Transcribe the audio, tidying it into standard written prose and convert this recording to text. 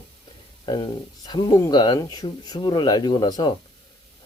한 3분간 수분을 날리고 나서.